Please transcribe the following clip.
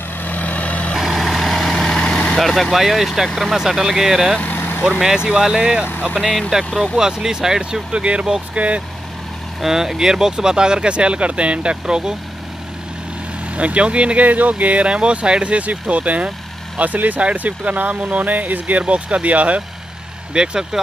दर्शक भाइयों, इस ट्रैक्टर में शटल गियर है और मैसी वाले अपने इन ट्रैक्टरों को असली side shift gear box बता करके सेल करते हैं इन ट्रैक्टरों को, क्योंकि इनके जो गियर हैं वो साइड से शिफ्ट होते हैं। असली साइड शिफ्ट का नाम उन्होंने इस गियर बॉक्स का दिया है। देख सकते हो।